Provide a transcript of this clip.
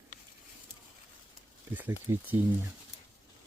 Після квітіння.